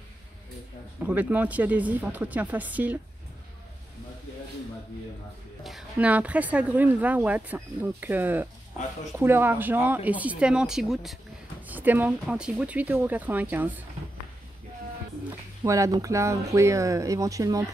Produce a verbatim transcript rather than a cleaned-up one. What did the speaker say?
Revêtement anti-adhésif, entretien facile. On a un presse-agrumes vingt watts, donc euh, couleur argent et système anti-gouttes. Système anti-gouttes huit euros quatre-vingt-quinze. Voilà, donc là, vous pouvez euh, éventuellement